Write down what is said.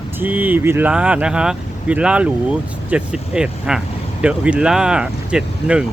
ที่วิลล่านะฮะวิลล่าหรู 71 ฮะเดอะวิลล่า 71